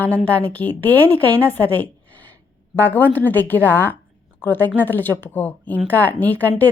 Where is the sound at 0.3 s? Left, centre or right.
Left.